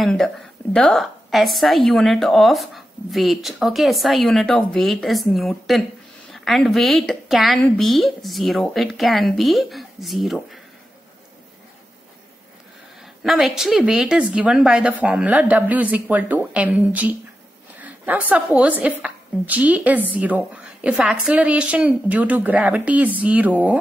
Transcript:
And the SI unit of weight, okay, SI unit of weight is Newton, and weight can be 0. It can be 0. Now actually weight is given by the formula W is equal to mg. Now suppose if G is 0, if acceleration due to gravity is 0,